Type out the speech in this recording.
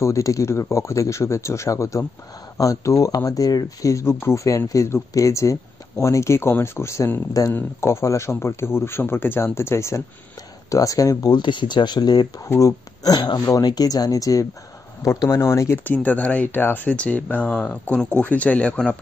Saudi take ইউটিউবের পক্ষ থেকে শুভেচ্ছা ও স্বাগতম। তো আমাদের ফেসবুক গ্রুপে অ্যান্ড ফেসবুক পেজে অনেকেই কমেন্টস করছেন, দেন কফালা সম্পর্কে, হুরুপ সম্পর্কে জানতে চাইছেন। তো আজকে আমি বলতেছি যে আসলে হুরুপ আমরা অনেকেই জানি যে বর্তমানে অনেকের চিন্তাধারা এটা আছে যে কোনো কফিল চাইলে এখন।